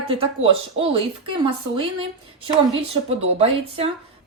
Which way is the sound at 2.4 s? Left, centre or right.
Centre.